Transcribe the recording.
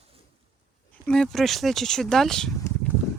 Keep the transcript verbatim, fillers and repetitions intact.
Ми пройшли чуть-чуть далі.